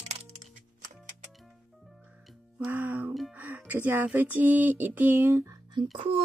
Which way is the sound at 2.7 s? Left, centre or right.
Right.